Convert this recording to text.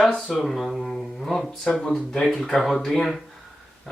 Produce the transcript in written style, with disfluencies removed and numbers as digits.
Часу, ну, це буде декілька годин.